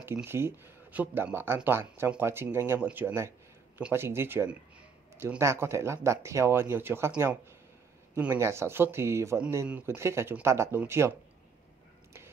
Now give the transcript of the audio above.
Kín khí, giúp đảm bảo an toàn trong quá trình anh em vận chuyển này, trong quá trình di chuyển. Chúng ta có thể lắp đặt theo nhiều chiều khác nhau, nhưng mà nhà sản xuất thì vẫn nên khuyến khích là chúng ta đặt đúng chiều.